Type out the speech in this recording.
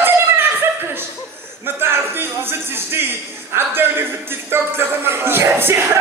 ما نعرفكش. ما تعرفنيش، مازلت جديد، عداوني في التيك توك 3 مرات. يا.